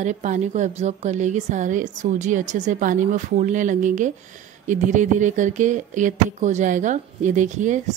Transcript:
पानी को एब्जॉर्ब कर लेगी, सारे सूजी अच्छे से पानी में फूलने लगेंगे। ये धीरे धीरे करके ये थिक हो जाएगा। ये देखिए।